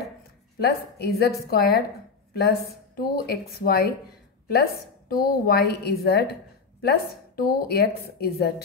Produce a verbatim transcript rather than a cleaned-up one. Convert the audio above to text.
Plus z squared plus two x y plus two y z plus two x z.